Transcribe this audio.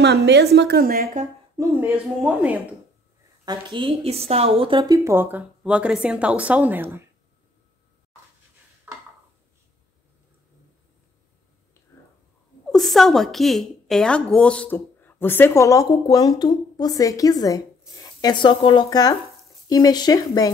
Uma mesma caneca no mesmo momento. Aqui está a outra pipoca. Vou acrescentar o sal nela. O sal aqui é a gosto. Você coloca o quanto você quiser. É só colocar e mexer bem.